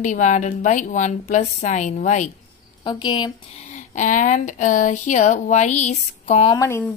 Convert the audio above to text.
Divided by 1 plus sin y. Okay, and here y is common in.